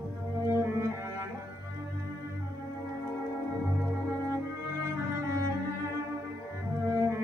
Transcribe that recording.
(no speech)